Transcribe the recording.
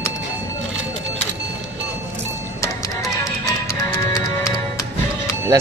La